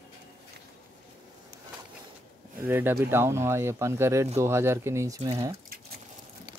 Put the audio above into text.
Rate अभी down हुआ, ये पान का रेट 2000 के नीचे में है।